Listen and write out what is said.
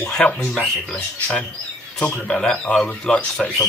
Will help me massively. And talking about that, I would like to take this